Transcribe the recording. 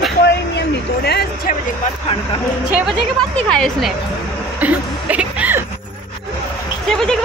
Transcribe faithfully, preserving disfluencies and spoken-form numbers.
कोई नियम नहीं तोड़ा, छह बजे के बाद खाने का। छह बजे के बाद नहीं खाया इसने। छह बजे के।